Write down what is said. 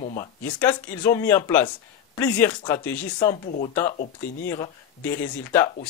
Moment, jusqu'à ce qu'ils ont mis en place plusieurs stratégies sans pour autant obtenir des résultats.